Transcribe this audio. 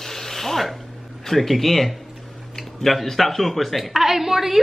Hard. It's gonna kick in. You got to stop chewing for a second. I ate more than you.